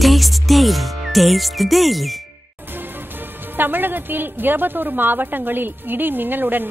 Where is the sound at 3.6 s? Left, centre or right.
Right.